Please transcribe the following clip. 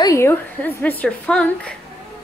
You. This is Mr. Funk.